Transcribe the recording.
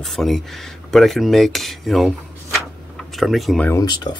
Funny, but I can make, you know, start making my own stuff.